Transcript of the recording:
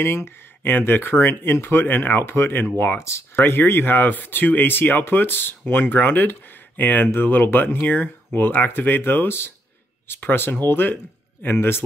And the current input and output in watts. Right here you have two AC outputs, one grounded, and the little button here will activate those. Just press and hold it, and this